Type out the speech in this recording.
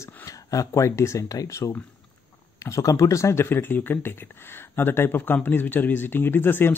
quite decent, right? So computer science, definitely you can take it. Now the type of companies which are visiting, it is the same.